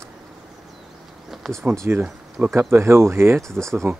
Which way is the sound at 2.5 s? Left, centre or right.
Right.